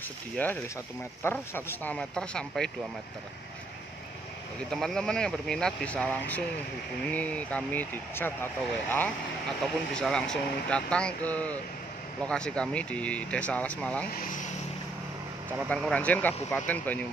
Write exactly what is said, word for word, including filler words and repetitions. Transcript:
Tersedia dari satu meter, satu setengah meter sampai dua meter. Bagi teman-teman yang berminat bisa langsung hubungi kami di chat atau W A, ataupun bisa langsung datang ke lokasi kami di Desa Alasmalang, Kecamatan Kemranjen, Kabupaten Banyumas.